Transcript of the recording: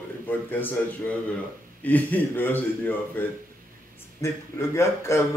Le podcast, ça, tu vois, mais il doit se dire en fait. Mais le gars calme.